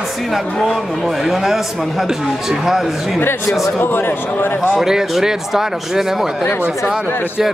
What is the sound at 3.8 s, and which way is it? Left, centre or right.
Speech, left.